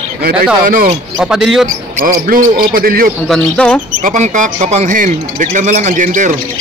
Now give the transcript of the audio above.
Ay, tayo sa ano? Opa Dilute. Oh, blue Opa Dilute. Ang ganda oh. Kapang kak, kapang hen. Declare na lang ang gender.